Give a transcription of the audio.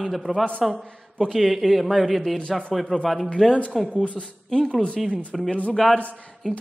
Da aprovação, porque a maioria deles já foi aprovada em grandes concursos, inclusive nos primeiros lugares.